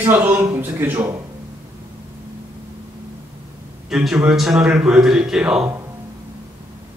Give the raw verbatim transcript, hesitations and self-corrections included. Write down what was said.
사존 검색해줘. 유튜브 채널을 보여드릴게요.